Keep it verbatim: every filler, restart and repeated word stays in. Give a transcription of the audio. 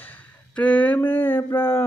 প্রেমে।